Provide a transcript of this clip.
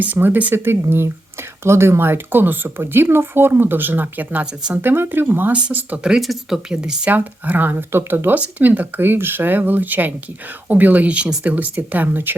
80 днів. Плоди мають конусоподібну форму, довжина 15 см, маса 130-150 грамів. Тобто досить він такий вже величенький. У біологічній стиглості темно.